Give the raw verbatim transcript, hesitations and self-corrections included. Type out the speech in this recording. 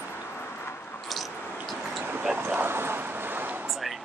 But uh, once I